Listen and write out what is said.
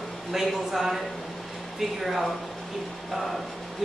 Labels on it and figure out.